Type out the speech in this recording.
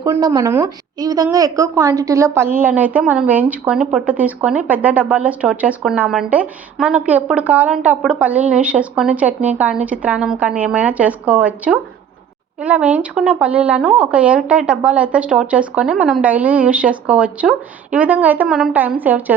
కాకుండా మనము ఈ విధంగా ఎక్కువ క్వాంటిటీలో పల్లీలను అయితే మనం వేయించుకొని పొట్టు తీసుకొని పెద్ద డబ్బాలో స్టోర్ చేసుకున్నామంటే మనకు ఎప్పుడు కావాలంటే అప్పుడు పల్లీలను యూజ్ చేసుకొని చట్నీ కానీ చిత్రాన్నం కానీ ఏమైనా చేసుకోవచ్చు. ఇలా వేయించుకున్న పల్లీలను ఒక ఎయిర్ టైట్ డబ్బాలో అయితే స్టోర్ చేసుకొని మనం డైలీ యూజ్ చేసుకోవచ్చు. ఈ విధంగా అయితే మనం టైం సేవ్.